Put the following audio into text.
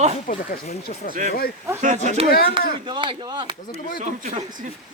Зупа закашена, нічого страшного. Давай. Чуть-чуть, давай, давай. Та за тобою тут.